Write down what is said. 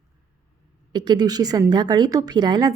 एके दिवशी संध्याकाळी तो फिरायला.